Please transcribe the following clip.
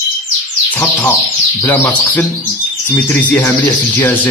تحطها بلا ما تقفل، تميتريزيها مليح في الجهة.